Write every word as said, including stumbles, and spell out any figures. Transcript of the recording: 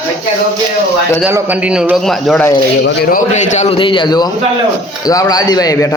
તો ચાલો, કન્ટિન્યુ વ્લોગમાં જોડાઈ રહેજો. બાકી રોપ ચાલુ થઈ જાય. જો તો આપણા આદિભાઈ બેઠા.